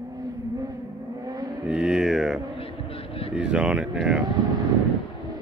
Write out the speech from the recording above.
Yeah, he's on it now.